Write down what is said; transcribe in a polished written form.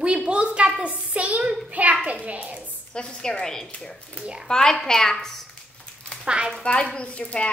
We both got the same packages. So let's just get right into here. Yeah. 5 packs. 5 booster packs.